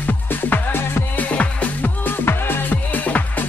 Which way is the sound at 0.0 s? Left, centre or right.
Left.